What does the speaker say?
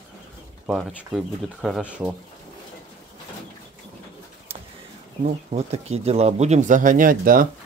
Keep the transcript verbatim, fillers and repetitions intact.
Парочку, и будет хорошо. Ну, вот такие дела. Будем загонять, да?